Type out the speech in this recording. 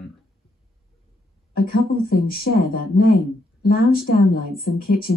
A couple things share that name: lounge downlights and kitchen.